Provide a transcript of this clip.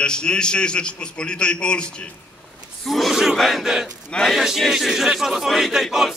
Jaśniejszej Rzeczypospolitej Polskiej. Służył będę Najjaśniejszej Rzeczpospolitej Polskiej.